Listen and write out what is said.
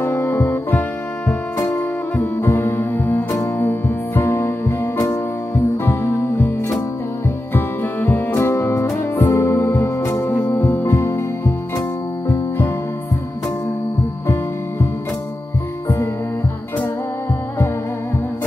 Karena aku masih menyintaimu, senyummu, kasihmu seakan.